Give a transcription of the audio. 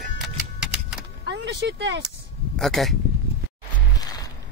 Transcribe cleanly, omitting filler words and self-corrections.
I'm gonna shoot this. Okay.